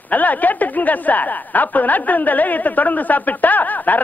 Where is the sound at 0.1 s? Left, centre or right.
Left.